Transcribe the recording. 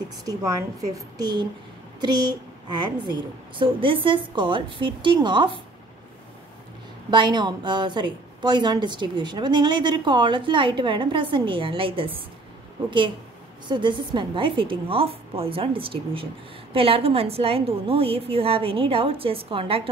61, 15, 3 and 0. So this is called fitting of Poisson distribution. അപ്പോൾ നിങ്ങൾ ഇതൊരു കോളത്തിലായിട്ട് വേണം present ചെയ്യാൻ, like this. Okay, so this is meant by fitting of Poisson distribution. അപ്പോൾ എല്ലാവർക്കും മനസ്സിലായെന്ന് തോന്നുന്നു. If you have any doubt, just contact.